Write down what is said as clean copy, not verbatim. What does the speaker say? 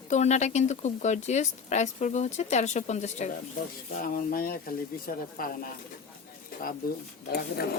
তো ওড়নাটা কিন্তু খুব গর্জিয়াস। প্রাইস পড়বে হচ্ছে 1350 টাকা। বক্সটা আমার মাইয়া খালি বিচারে পায় না, তা।